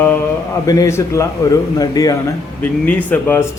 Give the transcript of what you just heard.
അഭിനയിച്ചിട്ടുള്ള ഒരു നടിയാണ് ബിന്നി.